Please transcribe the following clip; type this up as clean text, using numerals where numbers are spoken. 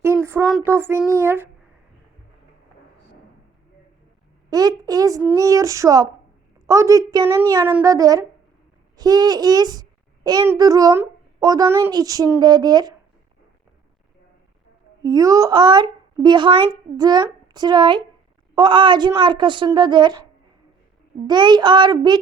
In front of near. It is near shop. O dükkanın yanındadır. He is in the room. Odanın içindedir. You are behind the tree. O ağacın arkasındadır. They are.